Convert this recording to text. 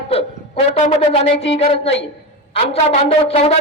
कोर्टामध्ये जाण्याची गरज नाही. आमचा बांधव 14.